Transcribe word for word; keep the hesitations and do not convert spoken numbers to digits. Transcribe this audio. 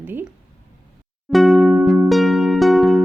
ఉంది.